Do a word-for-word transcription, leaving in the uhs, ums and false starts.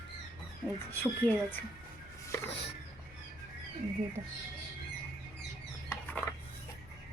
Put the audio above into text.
এই যে শুকিয়ে গেছে। এই যে এটা।